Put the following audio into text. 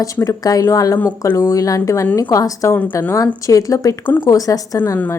పచ్చిమిరపకాయలు, అల్లం ముక్కలు ఇలాంటివన్నీ కోస్తూ ఉంటాను. అంత చేతిలో పెట్టుకుని కోసేస్తాను అనమాట.